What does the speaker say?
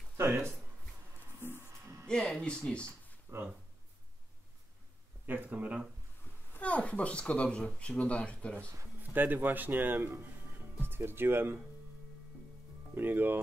Co jest? Nie, nic, nic. A. Jak ta kamera? A, chyba wszystko dobrze. Przyglądałem się teraz. Wtedy właśnie stwierdziłem u niego.